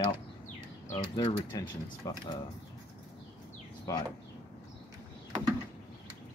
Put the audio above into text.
Out of their retention spot.